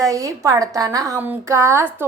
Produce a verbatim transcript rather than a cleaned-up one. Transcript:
दही पाडताना हमखास.